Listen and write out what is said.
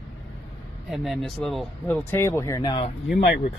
And then this little table here. Now, you might recall.